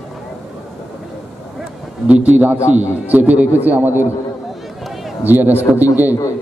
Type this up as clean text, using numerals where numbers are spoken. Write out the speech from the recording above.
DT Ranchi চেপে রেখেছে আমাদের জিআর স্পোর্টিংকে।